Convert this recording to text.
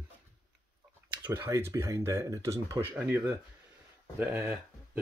So it hides behind there and it doesn't push any of the air.